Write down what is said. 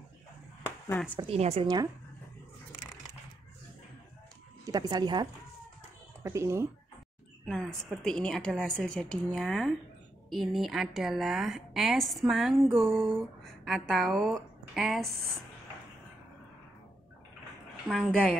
Nah, seperti ini hasilnya. Kita bisa lihat seperti ini. Nah, seperti ini adalah hasil jadinya. Ini adalah es manggo atau es mangga ya.